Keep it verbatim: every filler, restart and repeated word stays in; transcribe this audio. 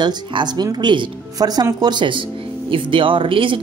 Has been released. For some courses, if they are released.